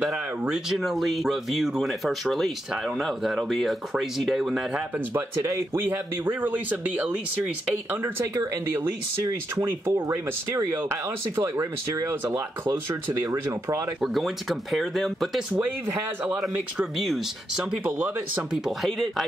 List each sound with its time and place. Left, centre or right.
0.7 s speech: centre
5.7 s speech: right
9.7 s speech: right
10.0 s speech: right
13.2 s speech: right
14.0 s speech: centre
15.5 s speech: right
16.9 s speech: centre
17.8 s speech: right
18.5 s speech: centre